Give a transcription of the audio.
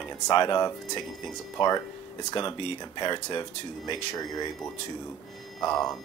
Inside of, taking things apart, it's going to be imperative to make sure you're able to